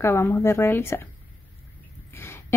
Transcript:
Acabamos de realizar.